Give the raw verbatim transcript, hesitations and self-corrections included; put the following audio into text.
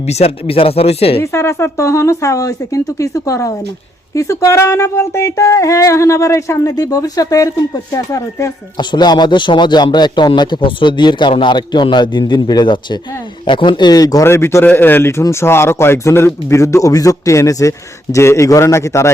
বিচার বিচার আচার হয়েছে? বিচার আচার তখনও চাওয়া হয়েছে, কিন্তু কিছু করা হয় না। কিছু করা হয় না বলতেই তো হ্যাঁ, এখন আবার এই সামনে দিয়ে ভবিষ্যতে এরকম করতে আছে আর হইতে আছে। আসলে আমাদের সমাজে আমরা একটা অন্যায়কে প্রশ্রয় দিয়ে কারণে আরেকটি অন্যায় দিন দিন বেড়ে যাচ্ছে। হ্যাঁ। এখন এই ঘরের ভিতরে এ, লিটন সহ আরো কয়েকজনের বিরুদ্ধে অভিযোগটি এনেছে যে এই ঘরে নাকি তারা।